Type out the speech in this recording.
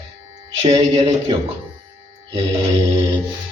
Şeye gerek yok.